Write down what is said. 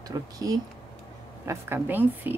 Outro aqui, pra ficar bem firme.